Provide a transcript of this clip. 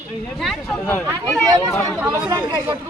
అవసరానికి.